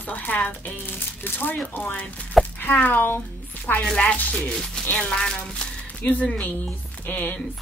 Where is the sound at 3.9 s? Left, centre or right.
Centre.